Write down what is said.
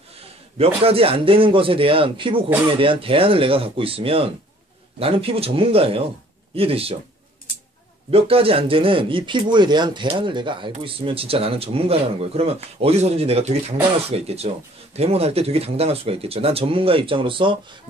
몇 가지 안 되는 것에 대한 피부 고민에 대한 대안을 내가 갖고 있으면 나는 피부 전문가예요. 이해되시죠? 몇 가지 안 되는 이 피부에 대한 대안을 내가 알고 있으면 진짜 나는 전문가라는 거예요. 그러면 어디서든지 내가 되게 당당할 수가 있겠죠. 데모할 때 되게 당당할 수가 있겠죠. 난 전문가의 입장으로서.